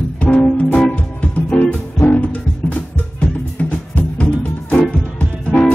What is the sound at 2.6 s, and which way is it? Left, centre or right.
Music, left.